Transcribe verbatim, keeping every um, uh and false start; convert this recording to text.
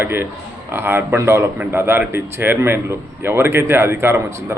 అలాగే urban development authority చైర్మన్లు ఎవరికైతే అధికారం వచ్చిన తర్వాత.